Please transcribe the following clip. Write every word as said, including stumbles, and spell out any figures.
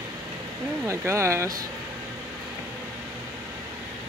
Oh my gosh.